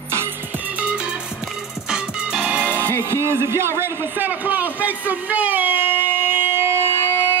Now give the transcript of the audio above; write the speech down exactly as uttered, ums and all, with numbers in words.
Hey kids, if y'all ready for Santa Claus, make some noise!